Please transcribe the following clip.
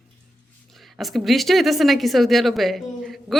আজকে বৃষ্টি হইতেছে নাকি সৌদি আরবে?